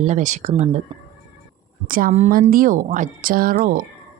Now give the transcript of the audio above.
വിശക്കുന്നുണ്ട്. ചമ്മന്തിയോ അച്ചാറോ.